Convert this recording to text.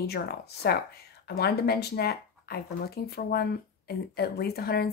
Journal. So I wanted to mention that. I've been looking for one in at least 100.